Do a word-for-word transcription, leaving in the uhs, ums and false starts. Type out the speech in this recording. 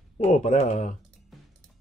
Oh, pará.